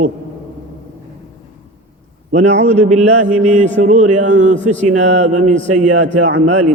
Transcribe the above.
Ve na'udzu billahi min şururi enfusina ve min seyyiati a'malina.